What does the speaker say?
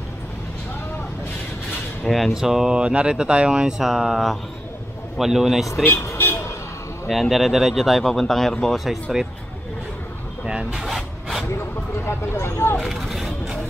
Ayan, so narito tayo ngayon sa Juan Luna Street. Ayan, dire-diretso tayo papuntang Herbosa Street. Ayan.